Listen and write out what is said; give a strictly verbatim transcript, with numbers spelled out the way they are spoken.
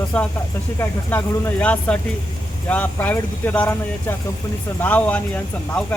तसा का तशी काय घटना घडू नये यासाठी या प्रायव्हेट गुत्तेदारानं याच्या कंपनीचं नाव आणि यांचं नाव काय.